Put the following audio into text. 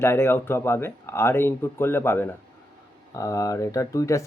Direct out পাবে, আর input করলে পাবে না। আর এটা টুইটার।